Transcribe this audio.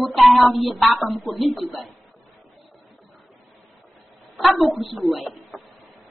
होता है और ये बाप हमको मिल चुका है, तब वो खुशबू आएगी।